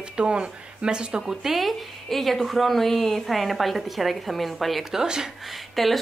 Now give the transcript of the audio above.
Μέσα στο κουτί ή για του χρόνου ή θα είναι πάλι τα τυχερά και θα μείνουν πάλι εκτός. Τέλος.